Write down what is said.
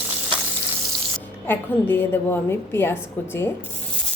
এখন দিয়ে দেব আমি পেঁয়াজ কুচি।